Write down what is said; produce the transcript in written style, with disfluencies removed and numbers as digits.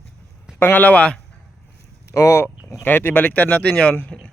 Pangalawa, o kahit ibaliktad natin yon.